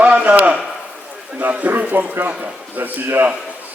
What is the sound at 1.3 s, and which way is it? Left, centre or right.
A man's voice, right.